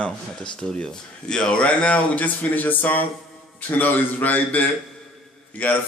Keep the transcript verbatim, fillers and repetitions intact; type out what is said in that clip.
At the studio? Yo, right now we just finished a song. You know, it's right there. You gotta.